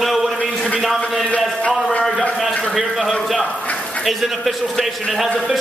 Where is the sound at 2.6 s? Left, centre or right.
Centre.